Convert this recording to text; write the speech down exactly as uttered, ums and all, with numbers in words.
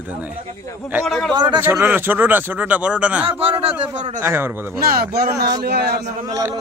ছোটটা ছোটটা ছোটটা বড়টা না? বড়টা দে, বড়টা। একেবারে বলে। না, বড় না হলে আপনারা মেলা।